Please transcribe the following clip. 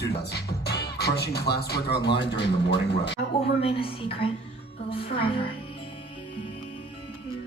Crushing classwork online during the morning rush. It will remain a secret forever.